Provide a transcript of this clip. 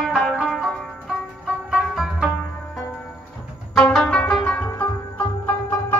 (no speech)